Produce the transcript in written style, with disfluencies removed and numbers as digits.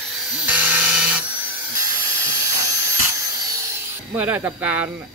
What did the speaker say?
เมื่อได้ทำการ